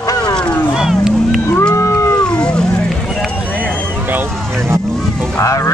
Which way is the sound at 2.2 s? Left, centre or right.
Centre.